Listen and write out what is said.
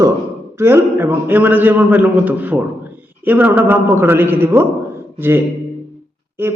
12 এবং এ minus B এর মান পাইলাম কত? 4। এবার আমরা বাম পক্ষটা লিখে দিব যে এ।